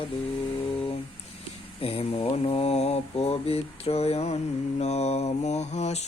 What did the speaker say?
এমন পবিত্র অন্ন মহা।